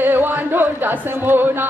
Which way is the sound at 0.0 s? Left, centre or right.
Right.